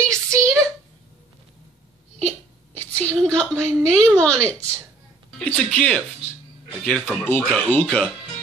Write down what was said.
Seed? It's even got my name on it. It's a gift. A gift from Uka Uka.